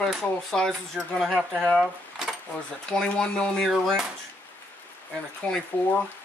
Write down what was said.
Special sizes you're going to have to have was a 21 millimeter wrench and a 24.